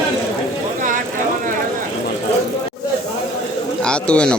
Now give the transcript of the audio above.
આ તો એનો.